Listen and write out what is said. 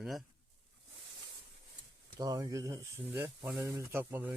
Daha öncesinde panelimizi takmadan.